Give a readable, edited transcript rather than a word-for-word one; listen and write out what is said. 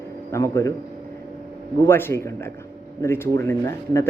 നമുക്കൊരു guava shake ഉണ്ടാക്കാം. എന്നിട്ട് ചൂടിന് ഇന്നത്തെ.